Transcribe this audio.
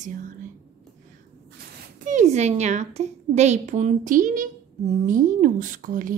Disegnate dei puntini minuscoli.